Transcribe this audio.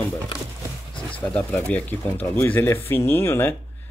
Não sei se vai dar para ver aqui contra a luz. Ele é fininho, né?